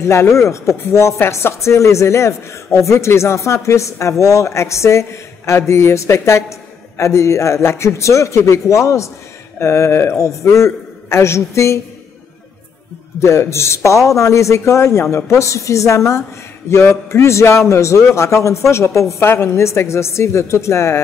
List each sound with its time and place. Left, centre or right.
0.0 s speech: left
13.2 s a woman's voice: left